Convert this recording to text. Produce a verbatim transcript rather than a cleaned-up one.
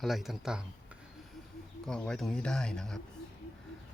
อะไรต่างๆ ก็ไว้ตรงนี้ได้นะครับ